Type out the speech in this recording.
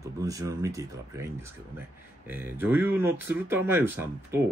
文春を見ていただけばいいんですけどね、女優の鶴田真由さんと